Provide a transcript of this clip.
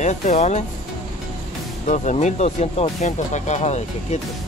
Este vale 12.280 esta caja de quequitos.